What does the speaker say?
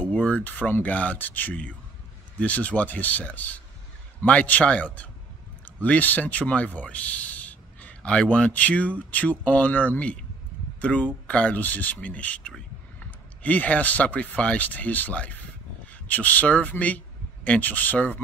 Word from God to you. This is what he says. My child, listen to my voice. I want you to honor me through Carlos's ministry. He has sacrificed his life to serve me and to serve